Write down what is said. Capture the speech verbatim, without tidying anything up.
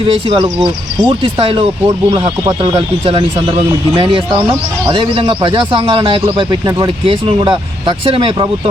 వేసి వాళ్ళకు పూర్తి స్థాయిలో పోడు భూముల హక్కు పత్రాలు కల్పించాలని ఈ సందర్భంగా మేము డిమాండ్ చేస్తూ ఉన్నాం. అదేవిధంగా ప్రజా సంఘాల నాయకులపై పెట్టినటువంటి కేసులను కూడా తక్షణమే ప్రభుత్వం.